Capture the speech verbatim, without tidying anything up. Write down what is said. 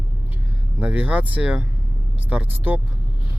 Навігація, старт-стоп.